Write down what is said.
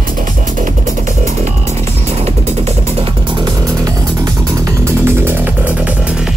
(no speech)